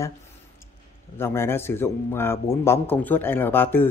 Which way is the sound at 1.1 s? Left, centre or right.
Centre.